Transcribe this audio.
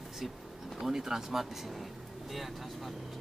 Sip. Oh, ini Transmart di sini. Iya, Transmart.